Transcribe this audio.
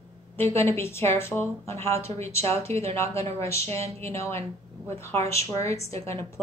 They're going to be careful on how to reach out to you. They're not going to rush in, and with harsh words. They're going to